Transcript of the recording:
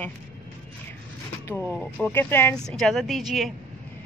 तो okay friends, इजाज़त दीजिए।